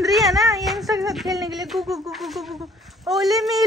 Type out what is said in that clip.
रही है ना ये इंस्टा के साथ खेलने के लिए। कुकू कुकू कुकू ओले।